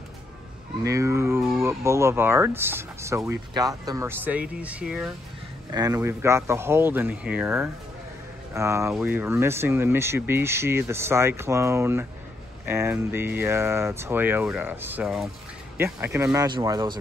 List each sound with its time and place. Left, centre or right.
0.8 s speech: centre